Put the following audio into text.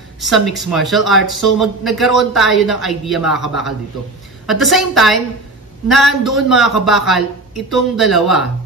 Sa mixed martial arts. So nagkaroon tayo ng idea, mga kabakal, dito. At the same time, naandoon, mga kabakal, itong dalawa.